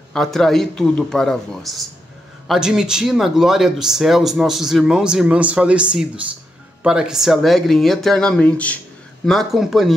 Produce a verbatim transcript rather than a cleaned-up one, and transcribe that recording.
Atraí tudo para vós. Admiti na glória dos céus nossos irmãos e irmãs falecidos, para que se alegrem eternamente na companhia.